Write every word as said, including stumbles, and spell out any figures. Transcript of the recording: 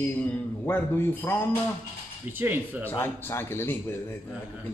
Where do you from? Vicenza. Sa, sa anche le lingue, vedete, ecco, quindi.